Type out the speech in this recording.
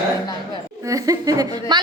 నాకు.